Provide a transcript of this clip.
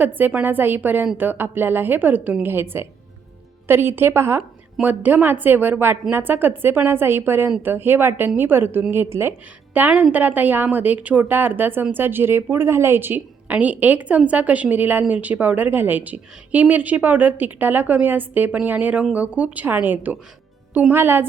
कच्चेपणा जाईपर्यंत आपल्याला हे परतून घ्यायचं आहे. तर इथे पहा, मध्यम आचेवर वाटणाचा कच्चेपणा जाईपर्यंत हे वाटण मी परतून घेतलं आहे. त्यानंतर आता यामध्ये एक छोटा अर्धा चमचा जिरेपूड घालायची आणि 1 चमचा कश्मीरी लाल मिरची पावडर घालायची. ही मिरची पावडर तिखटाला कमी असते, पण याने रंग खूप छान येतो. तुम्हाला.